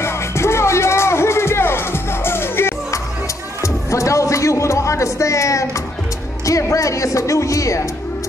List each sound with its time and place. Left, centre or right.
0.0 s music: left
3.6 s music: left
6.4 s speech: left